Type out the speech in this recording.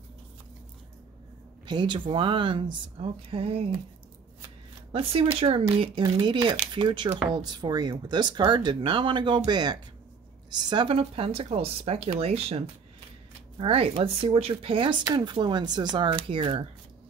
Page of Wands. Okay. Let's see what your immediate future holds for you. This card did not want to go back. Seven of Pentacles, speculation. All right, let's see what your past influences are here.